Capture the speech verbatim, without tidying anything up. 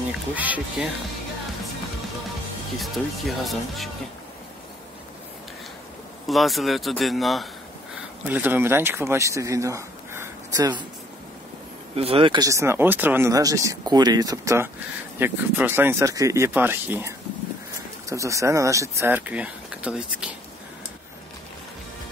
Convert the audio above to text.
Кущики, якісь стойки, газончики. Лазили туди на оглядовий майданчик, побачите відео. Це велика частина острова належить курії, тобто як в православній церкві єпархії. Тобто все належить церкві католицькій.